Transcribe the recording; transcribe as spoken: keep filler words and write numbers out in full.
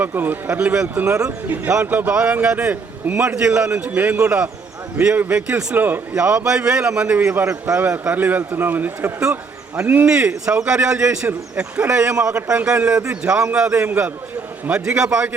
తరలి వెళ్తున్నారు. దాంట్లో భాగంగానే ఉమ్మడి జిల్లా నుంచి మేము కూడా వెహికల్స్లో యాభై వేల మంది వరకు తరలి వెళ్తున్నామని చెప్తూ అన్ని సౌకర్యాలు చేసిండ్రు. ఎక్కడ ఏం ఆటంకం లేదు, జామ్ కాదు, ఏం కాదు. మజ్జిగ పాకి.